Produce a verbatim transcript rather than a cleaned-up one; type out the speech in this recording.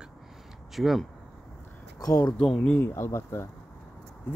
Чӣ гӯям, кордонӣ, албатта.